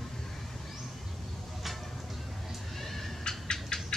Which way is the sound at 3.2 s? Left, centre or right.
Centre.